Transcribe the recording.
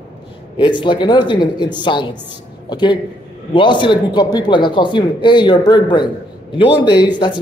It's like another thing in science. Okay? We all see, like, we call people, like I call Stephen, hey, you're a bird brain. In the olden days, that's